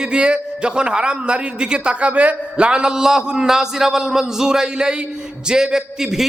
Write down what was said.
দিয়ে যখন হারাম নারীর দিকে তাকাবে, লানাল্লাহুন নাজিরা ওয়াল মানজুরা ইলাই, যে ব্যক্তি।